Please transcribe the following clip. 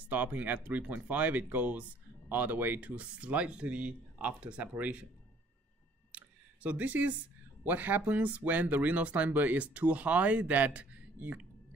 Stopping at 3.5, it goes all the way to slightly after separation. So this is what happens when the Reynolds number is too high, that you